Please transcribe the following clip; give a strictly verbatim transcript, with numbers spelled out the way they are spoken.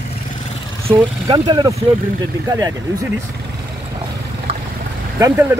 So Gamtel le do flood rinten din kali ajel. You see this? Gamtel le.